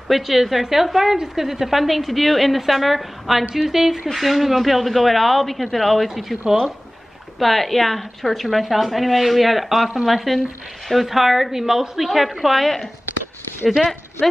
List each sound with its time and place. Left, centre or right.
0.1 s a woman's voice: centre
7.3 s a woman's voice: centre